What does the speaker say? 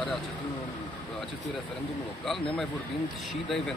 Acestui referendum local, nemai vorbind și de